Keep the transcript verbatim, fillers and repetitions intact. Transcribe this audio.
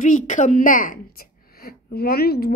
Command. One.